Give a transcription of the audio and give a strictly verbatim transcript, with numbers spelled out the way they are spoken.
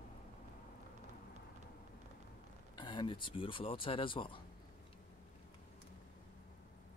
And it's beautiful outside as well.